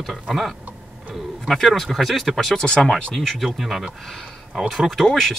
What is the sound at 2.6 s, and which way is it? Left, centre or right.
Speech, centre.